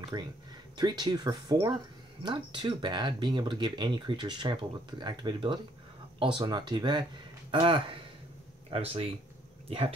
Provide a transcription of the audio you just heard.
Green. 3/2 for 4. Not too bad. Being able to give any creatures trample with the activated ability. Also not too bad. Obviously, you have to